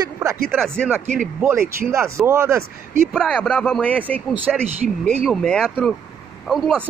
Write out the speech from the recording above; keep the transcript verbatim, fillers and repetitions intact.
Chego por aqui trazendo aquele boletim das ondas e Praia Brava amanhece aí com séries de meio metro. A ondulação